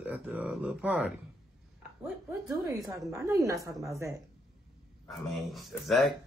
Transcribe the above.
At the little party. What dude are you talking about? I know you're not talking about Zach. I mean, Zach.